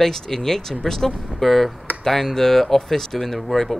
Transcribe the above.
Based in Yate in Bristol. We're down the office doing the robot